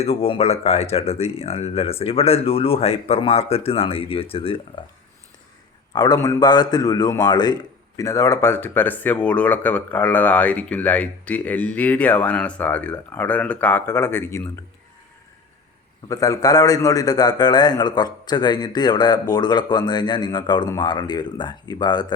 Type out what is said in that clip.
പോകുമ്പോഴുള്ള കാഴ്ച നല്ല രസം. ഇവിടെ ലുലു ഹൈപ്പർ മാർക്കറ്റ് എന്നാണ് എഴുതി വെച്ചത്. അവിടെ മുൻഭാഗത്ത് ലുലു മാള്, പിന്നെ അതവിടെ പരസ്യ ബോർഡുകളൊക്കെ വെക്കാനുള്ളതായിരിക്കും. ലൈറ്റ് LED ആവാനാണ് സാധ്യത. അവിടെ രണ്ട് കാക്കകളൊക്കെ ഇരിക്കുന്നുണ്ട്. അപ്പോൾ തൽക്കാലം അവിടെ ഇരുന്നോളിട്ട് കാക്കകളെ, നിങ്ങൾ കുറച്ച് കഴിഞ്ഞിട്ട് അവിടെ ബോർഡുകളൊക്കെ വന്നു കഴിഞ്ഞാൽ നിങ്ങൾക്ക് അവിടുന്ന് മാറേണ്ടി വരും. ഈ ഭാഗത്ത്.